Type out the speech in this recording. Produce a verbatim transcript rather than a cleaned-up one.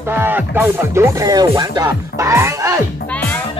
Câu thần chú theo quản trò. Bạn ơi. Bạn.